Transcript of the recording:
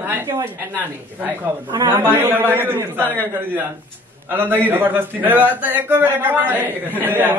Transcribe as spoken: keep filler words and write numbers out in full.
एना नहीं छै भाई। आनंद जबरदस्ती। बात एको बेर।